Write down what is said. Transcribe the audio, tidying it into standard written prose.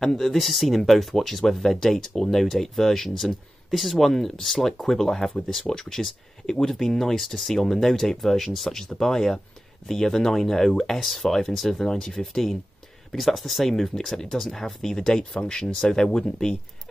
And this is seen in both watches, whether they're date or no date versions. And this is one slight quibble I have with this watch, which is it would have been nice to see on the no date versions, such as the Bahia, the 90S5 instead of the 9015, because that's the same movement, except it doesn't have the date function, so there wouldn't be